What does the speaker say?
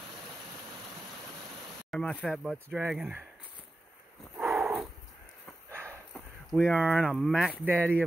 My fat butt's dragging. We are on a Mackdaddy